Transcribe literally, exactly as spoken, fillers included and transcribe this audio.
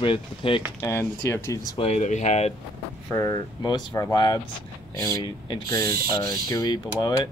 With the P I C and the T F T display that we had for most of our labs, and we integrated a G U I below it.